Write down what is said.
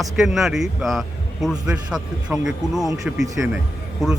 আজকের নারী পুরুষদের সঙ্গে কোনো অংশে পিছিয়ে নেই। পুরুষ।